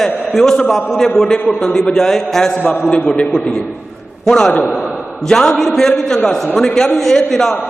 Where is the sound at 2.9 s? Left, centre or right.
Left.